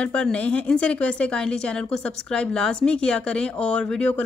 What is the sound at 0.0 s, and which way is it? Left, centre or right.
Speech, centre.